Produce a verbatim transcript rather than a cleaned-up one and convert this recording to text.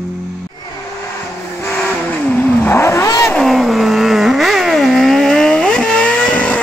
(no speech)